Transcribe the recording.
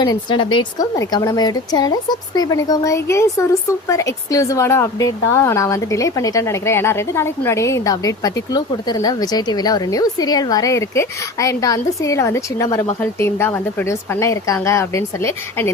Instant அப்டேட்ஸ்க்கு மறக்காம நம்ம YouTube சேனலை சப்ஸ்கிரைப் பண்ணிக்கோங்க. எஸ், ஒரு சூப்பர் எக்ஸ்க்ளூசிவான அப்டேட் தான். நான் வந்து டிலே பண்ணிட்டேன்னு நினைக்கிறேன். ஏன்னா 2 நாளைக்கு முன்னாடியே இந்த அப்டேட் பற்றி க்ளூ கொடுத்துருந்தேன். விஜய் டிவியில் ஒரு நியூ சீரியல் வர இருக்கு. அண்ட் அந்த சீரியலை வந்து சின்ன மருமகள் டீம் தான் வந்து ப்ரொடியூஸ் பண்ண இருக்காங்க அப்படின்னு சொல்லி. அண்ட்